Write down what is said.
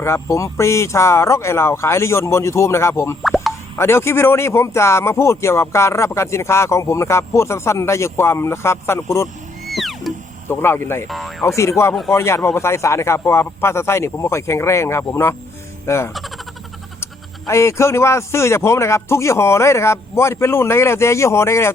ครับผมปรีชาร็อกไอลาวขายเรือยนต์บน YouTube นะครับผม เดี๋ยวคลิปวิดีโอนี้ผมจะมาพูดเกี่ยวกับการรับประกันสินค้าของผมนะครับ พูดสั้นๆได้ใจความนะครับ สั้นกุรุต ตกเล่าอยู่ในเอาสิดีกว่าผมขออนุญาตบอกภาษาอีสานนะครับเพราะว่าภาษาไทยนี่ผมไม่ค่อยแข็งแรงนะครับผมเนาะ เออ ไอ้เครื่องที่ว่าซื้อจากผมนะครับ ทุกยี่ห้อเลยนะครับบ่ว่าจะเป็นรุ่นไหนก็แล้วแต่ยี่ห้อไหนก็แล้ว